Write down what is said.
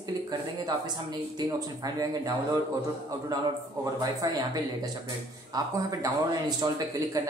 Click कर देंगे तो आपके सामने तीन ऑप्शन फाइंड हो जाएंगे, download, auto download over WiFi, यहाँ पे लेटेस्ट अपडेट। आपको यहाँ पे download and install पे क्लिक करना।